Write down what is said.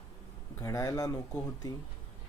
घडायला नको होती.